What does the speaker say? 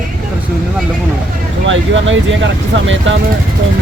തൃശ്ശൂരിന് നല്ല ഗുണമാണ്. വൈകി വന്ന വിജയം കറക്റ്റ് സമയത്താണ്.